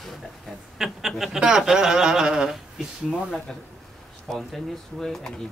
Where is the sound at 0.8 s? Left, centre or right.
Centre.